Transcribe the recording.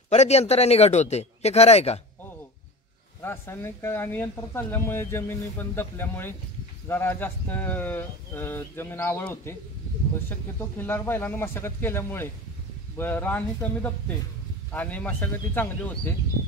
परत यंत्राने घट होते, हे खरं आहे का? हो, रासायनिक आणि यंत्र चालल्यामुळे जमिनी पण दपल्यामुळे जरा जास्त जमीन आवळ होते. पण शक्यतो खिल्लार बैलांना मशागत केल्यामुळे रान ही कमी दपते आणि मशागती चांगली होते.